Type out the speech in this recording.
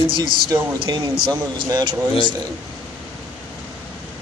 He's still retaining some of his natural instinct.